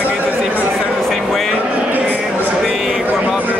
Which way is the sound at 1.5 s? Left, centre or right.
Right.